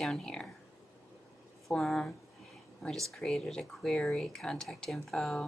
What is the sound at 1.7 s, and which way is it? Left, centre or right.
Speech, centre.